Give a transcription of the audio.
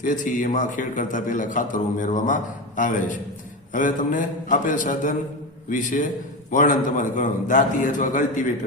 તેથી એમાં ખેડ કરતા પહેલા ખાતર ઉમેરવામાં આવે છે. હવે તમને આપેલ સાધન વિશે વર્ણન તમારે કરવાનું. દાંતી અથવા કલ્ટિવેટર.